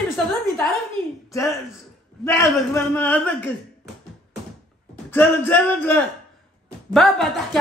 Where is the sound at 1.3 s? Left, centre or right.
Centre.